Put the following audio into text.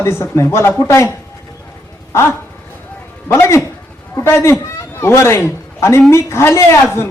दिसत नाही. बोला, कुठं आहे? हा, बोला की, कुठं आहे ती? वर आहे आणि मी खाली आहे अजून.